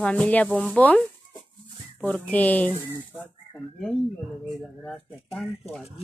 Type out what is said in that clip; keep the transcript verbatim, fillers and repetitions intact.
Familia Bombón, porque Por mi parte también yo le doy la gracia tanto a Dios.